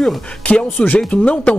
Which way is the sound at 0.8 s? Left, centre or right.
Left.